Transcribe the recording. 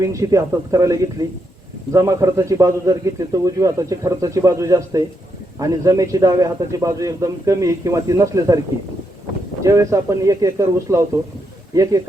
शेती हातात करायला घेतली, जमा खर्चाची बाजू जर घेतली तर उजव्या हाताची खर्चाची बाजू जास्त आहे आणि जमेची डाव्या हाताची बाजू एकदम कमी किंवा ती नसल्यासारखी. ज्यावेळेस आपण 1 एकर ऊस लावतो, 1 एकर.